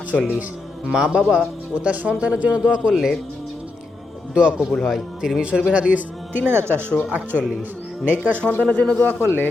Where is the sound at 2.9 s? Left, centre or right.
Centre.